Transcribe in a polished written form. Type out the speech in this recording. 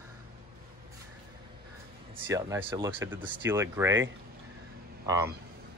You can see how nice it looks. I did the Steelite gray.